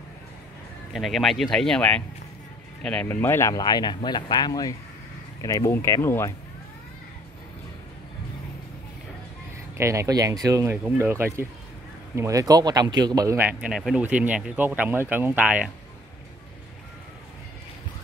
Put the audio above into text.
Cái này cái mai chiếu thủy nha các bạn. Cái này mình mới làm lại nè, mới lặt lá mới. Cái này buông kẽm luôn rồi. Cây này có vàng xương thì cũng được rồi chứ. Nhưng mà cái cốt ở trong chưa có bự các bạn. Cái này phải nuôi thêm nha, cái cốt ở trong mới cỡ ngón tay à.